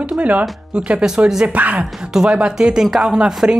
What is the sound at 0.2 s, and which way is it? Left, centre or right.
Speech, right.